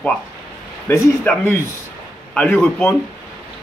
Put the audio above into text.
Pas. Mais si tu t'amuses à lui répondre,